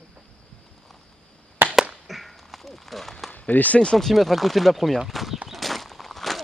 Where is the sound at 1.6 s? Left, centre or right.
Right.